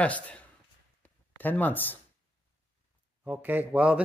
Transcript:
10 months. Okay, well,